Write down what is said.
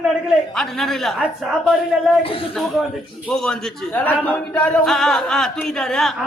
நடக்கல. ஆட்டம் நடக்கல. அது சாப்பாடு நல்லா இருந்துச்சு, தூக்கம் வந்துச்சு. தூக்கம் வந்துச்சு. நல்லா தூங்கிட்டாரு. தூங்கிட்டாரு.